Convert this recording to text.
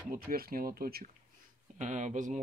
Вот верхний лоточек. Возможно.